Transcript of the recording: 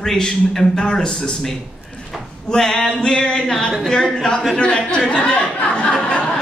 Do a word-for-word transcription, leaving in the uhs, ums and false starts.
Embarrasses me. Well, we're not, we're not the director today.